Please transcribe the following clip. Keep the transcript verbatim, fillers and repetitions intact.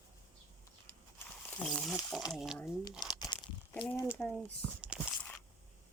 Ayan na po, ayan. Kaya yan, guys.